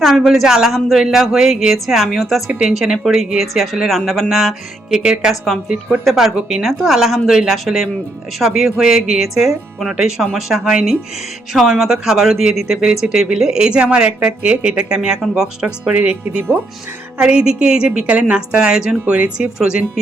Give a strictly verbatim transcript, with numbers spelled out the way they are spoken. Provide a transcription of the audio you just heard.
তো আমি বলি যে আলহামদুলিল্লাহ হয়ে গিয়েছে। আমিও তো আজকে টেনশনে পড়ে গিয়েছি আসলে রান্নাবান্না কেকের কাজ কমপ্লিট করতে পারবো কিনা। তো আলহামদুলিল্লাহ আসলে সবই হয়ে গিয়েছে, কোনোটাই সমস্যা হয়নি। সময় মতো খাবারও দিয়ে দিতে পেরেছি টেবিলে। এই যে আমার একটা কেক, এটাকে আমি এখন বক্স টক্স করে রেখে দিব। আর এইদিকে এই যে বিকালের নাস্তার আয়োজন করেছি, ফ্রোজেন।